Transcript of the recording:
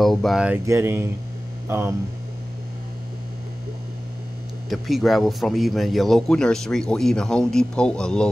By getting the pea gravel from even your local nursery or even Home Depot or